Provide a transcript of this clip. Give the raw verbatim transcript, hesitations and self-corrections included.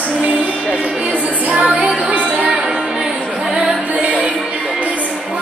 Is this how it goes down? Are you happy?